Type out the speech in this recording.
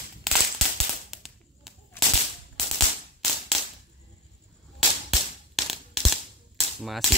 Masih.